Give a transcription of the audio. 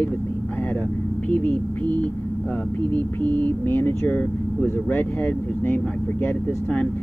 With me. I had a PvP manager who was a redhead, whose name I forget at this time.